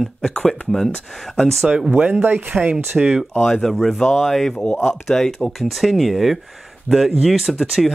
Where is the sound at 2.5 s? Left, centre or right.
Right.